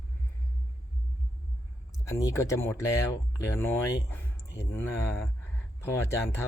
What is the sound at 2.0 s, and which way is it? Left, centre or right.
Speech, centre.